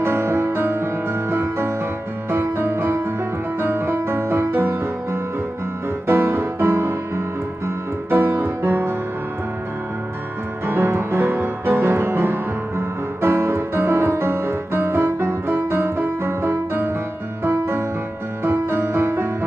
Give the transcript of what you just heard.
(no speech)